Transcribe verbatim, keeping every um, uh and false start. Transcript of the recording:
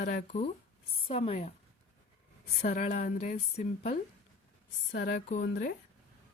ಸರಕು, ಸಮಯ. ಸರಳ ಅಂದರೆ ಸಿಂಪಲ್, ಸರಕು ಅಂದರೆ.